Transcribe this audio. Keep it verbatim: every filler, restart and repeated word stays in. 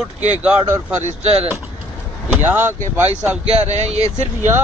के गार्ड और फॉरेस्टर यहाँ के भाई साहब कह रहे हैं, ये सिर्फ यहाँ।